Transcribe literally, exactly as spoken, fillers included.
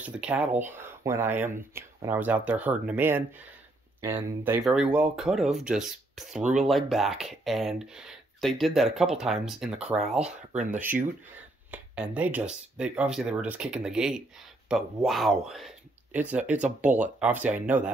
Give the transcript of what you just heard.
To the cattle when I am when I was out there herding them in, and they very well could have just threw a leg back, and they did that a couple times in the corral or in the chute, and they just they obviously they were just kicking the gate, but wow, it's a it's a bullet. Obviously I know that.